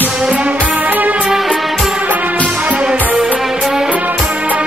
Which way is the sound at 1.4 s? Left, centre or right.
Centre.